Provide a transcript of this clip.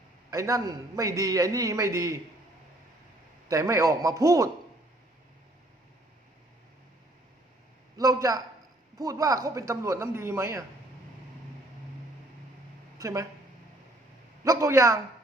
ไอ้นั่นไม่ดีไอ้นี่ไม่ดี แต่ไม่ออกมาพูด เราจะพูดว่าเขาเป็นตำรวจน้ำดีไหมอ่ะ ใช่ไหม ยกตัวอย่าง